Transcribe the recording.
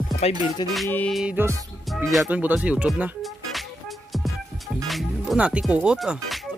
Kapay binto di dos. Biyaton butan sa YouTube na. Ito nati kuot ah.